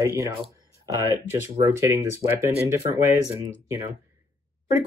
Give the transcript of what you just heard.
you know, just rotating this weapon in different ways, and, you know, pretty